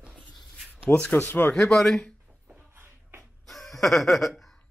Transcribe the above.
Well, let's go smoke. Hey, buddy.